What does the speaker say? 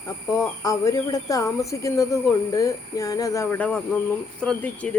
അപ്പോൾ അവരിവിടെ താമസിക്കുന്നത് കൊണ്ട് ഞാനതവിടെ വന്നൊന്നും.